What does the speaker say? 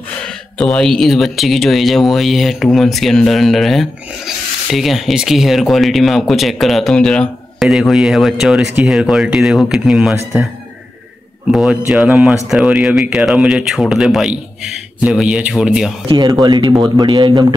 तो भाई इस बच्चे की जो एज है वो है, ये है 2 मंथ्स के अंडर अंडर है, ठीक है। इसकी हेयर क्वालिटी मैं आपको चेक कराता हूँ ज़रा। भाई देखो ये है बच्चा और इसकी हेयर क्वालिटी देखो कितनी मस्त है, बहुत ज़्यादा मस्त है। और ये अभी कह रहा मुझे छोड़ दे भाई, ले भैया छोड़ दिया। इसकी हेयर क्वालिटी बहुत बढ़िया है एकदम।